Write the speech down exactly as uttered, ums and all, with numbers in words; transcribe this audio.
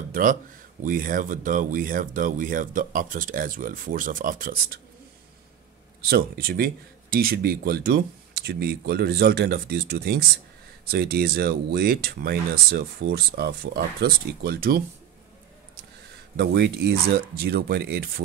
The we have the we have the we have the upthrust as well, force of upthrust. So it should be T should be equal to should be equal to resultant of these two things. So it is uh, weight minus uh, force of upthrust equal to, the weight is uh, zero point eight four.